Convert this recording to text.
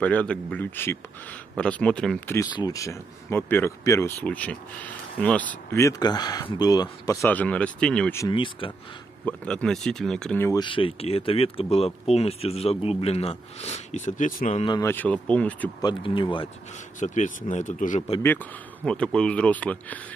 Порядок Blue Chip. Рассмотрим три случая. Во-первых, первый случай. У нас ветка была посажена растение очень низко относительно корневой шейки. И эта ветка была полностью заглублена. И, соответственно, она начала полностью подгнивать. Соответственно, этот уже побег, вот такой взрослый.